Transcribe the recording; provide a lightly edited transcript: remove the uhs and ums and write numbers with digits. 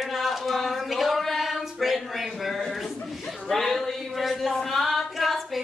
Not one to go around spreading rumors. Really, we're just not the gossip.